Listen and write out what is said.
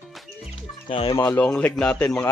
Yan, yung mga long leg natin mga